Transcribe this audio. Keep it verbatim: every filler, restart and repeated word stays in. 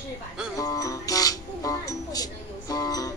是把自己打扮成动漫或者呢游戏里面的。